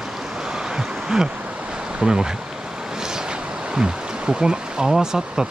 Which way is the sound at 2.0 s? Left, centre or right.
Centre.